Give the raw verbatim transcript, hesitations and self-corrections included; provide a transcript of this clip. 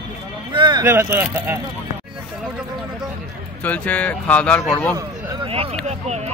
চলছে খাওয়া দাওয়ার পর্ব।